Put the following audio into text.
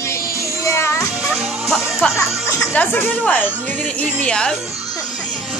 Yeah. That's a good one. You're gonna eat me up?